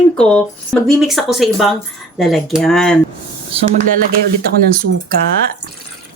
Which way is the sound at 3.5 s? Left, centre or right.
Right.